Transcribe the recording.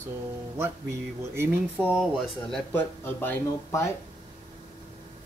So what we were aiming for was a leopard albino pied.